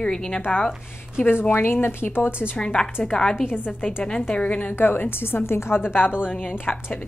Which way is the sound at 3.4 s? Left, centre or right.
Left.